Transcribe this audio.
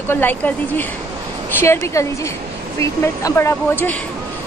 को लाइक कर दीजिए, शेयर भी कर दीजिए। पीठ में इतना बड़ा बोझ है।